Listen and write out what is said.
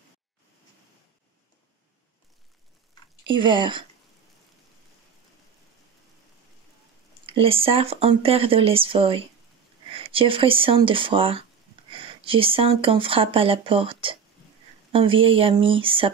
Hiver. Les arbres ont perdu les feuilles. Je frissonne de froid. Je sens qu'on frappe à la porte. Un vieil ami.